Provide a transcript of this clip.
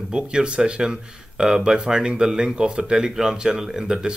Book your session by finding the link of the Telegram channel in the description.